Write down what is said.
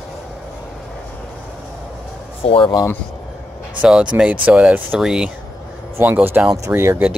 Four of them. So it's made so that three, if one goes down, three are good to